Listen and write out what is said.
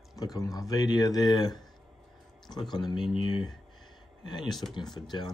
Click on Lovedia there, click on the menu, and you're just looking for